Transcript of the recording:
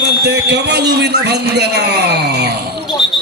ಕಮಲುವಿನ ಬಂಧನ.